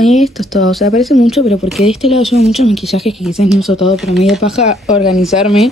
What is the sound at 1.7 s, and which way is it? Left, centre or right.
A woman's voice, centre.